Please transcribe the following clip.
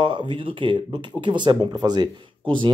Vídeo do quê? O que você é bom pra fazer? Cozinhar.